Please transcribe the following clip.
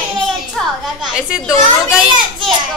अच्छा होगा। वैसे दोनों का ही।